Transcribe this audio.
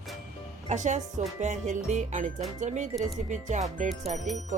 अशा सोप्या, हेल्दी आणि चमचमीत रेसिपीच्या अपडेटसाठी.